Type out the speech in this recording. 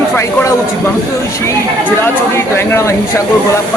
Try করা উচিত। মানুষ তো সেই চিরাচরিত ট্যাংরা, হিমসাগর, গোলাপ।